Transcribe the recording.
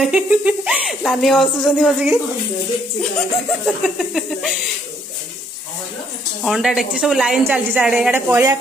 ନାନୀ ହସୁଛନ୍ତି ବସିକିରି। ଅଣ୍ଡା ଡେକ୍ଚି ସବୁ ଲାଇନ୍ ଚାଲିଛି ସାଡେ, ଇଆଡେ ପରିବା।